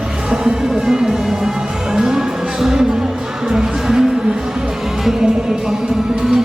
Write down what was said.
ขอบคุณที่เกิดมาให้นะ ตอนนี้ช่วงนี้คือวันที่ทำให้คุณเป็นการประกอบความที่